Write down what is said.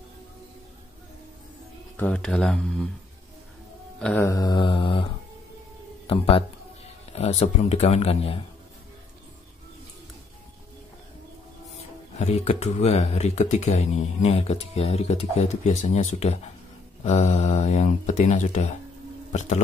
ke dalam tempat sebelum dikawinkan ya. Hari kedua, hari ketiga ini hari ketiga itu biasanya sudah yang betina sudah bertelur.